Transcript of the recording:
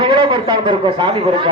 பொறுத்தாலும் இருக்கும் சாமி பொறுக்க.